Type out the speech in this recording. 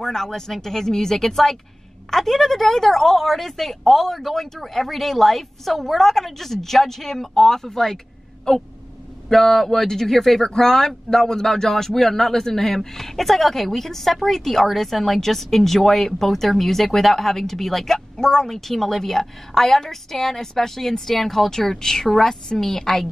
We're not listening to his music. It's like, at the end of the day, they're all artists. They all are going through everyday life. So we're not gonna just judge him off of like, oh, well, did you hear Favorite Crime? That one's about Josh. We are not listening to him. It's like, okay, we can separate the artists and like just enjoy both their music without having to be like, oh, we're only Team Olivia. I understand, especially in stan culture, trust me, I